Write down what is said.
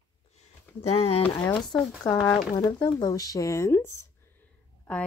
Then I also got one of the lotions. I